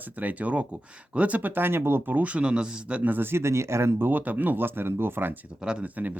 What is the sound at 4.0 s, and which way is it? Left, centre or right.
Speech, right.